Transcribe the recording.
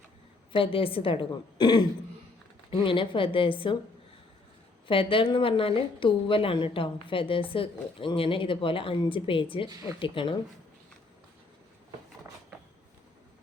Feathers തുടങ്ങും. ഇങ്ങനെ ഫെതേഴ്സും, feather എന്ന് പറഞ്ഞാൽ തൂവലാണ് കേട്ടോ. ഫെതേഴ്സ് ഇങ്ങനെ ഇതുപോലെ 5 പേജ് ഒട്ടിക്കണം.